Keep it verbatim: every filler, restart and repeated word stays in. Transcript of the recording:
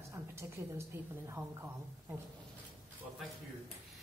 And particularly those people in Hong Kong. Thank you. Well, thank you.